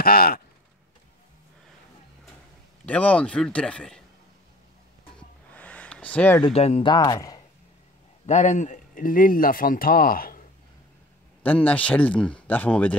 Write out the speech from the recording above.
Det var en fulltreffer. Ser du den der? Det er en lilla Fanta. Den er sjelden, derfor må vi drepe.